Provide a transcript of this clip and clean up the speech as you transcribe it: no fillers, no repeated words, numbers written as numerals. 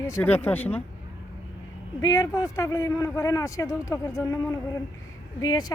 কেউ দেখতে আসে না? বিয়ের প্রস্তাব লই মনে করেন আসে যৌতুকের জন্য, মনে করেন বিয়ে।